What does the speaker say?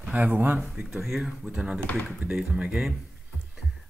Hi everyone, Victor here with another quick update on my game.